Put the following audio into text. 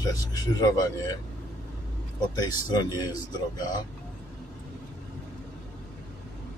Skrzyżowanie. Po tej stronie jest droga.